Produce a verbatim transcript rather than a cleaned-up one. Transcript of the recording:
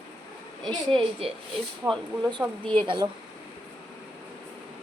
এসে এই যে এই ফলগুলো সব দিয়ে গেল।